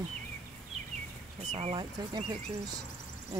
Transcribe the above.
Because I like taking pictures.